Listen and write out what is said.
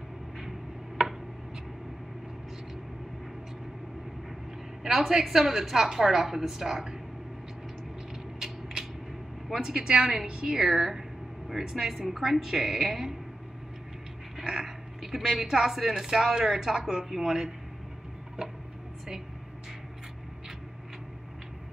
And I'll take some of the top part off of the stalk. Once you get down in here, where it's nice and crunchy, you could maybe toss it in a salad or a taco if you wanted. Let's see.